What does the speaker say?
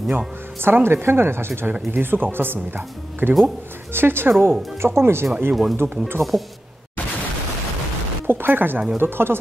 사람들의 편견을 사실 저희가 이길 수가 없었습니다. 그리고 실제로 조금이지만 이 원두 봉투가 폭발까지는 아니어도 터져서.